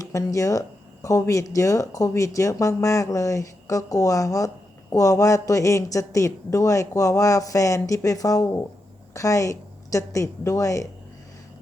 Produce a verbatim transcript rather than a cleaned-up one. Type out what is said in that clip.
มันเยอะโควิดเยอะโควิดเยอะมากๆเลย ก็กลัวเพราะกลัวว่าตัวเองจะติดด้วย กลัวว่าแฟนที่ไปเฝ้าไข้จะติดด้วย